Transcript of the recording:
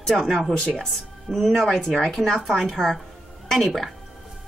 Don't know who she is. No idea. I cannot find her anywhere.